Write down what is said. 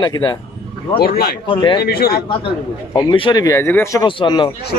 না কিতা? বড় নাই। তে? মিশরি। ও, মিশরি পিয়াজ, এগুলো 155।